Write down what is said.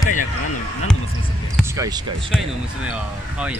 歯科医じゃなくて何の娘さんっけ？歯科医、歯科医。歯科医の娘は可愛い。